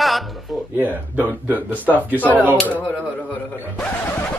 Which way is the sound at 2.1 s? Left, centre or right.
Left.